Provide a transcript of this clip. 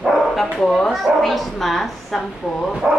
Tapos, face mask, 10.